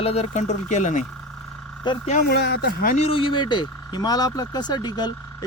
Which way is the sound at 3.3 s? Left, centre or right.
Left.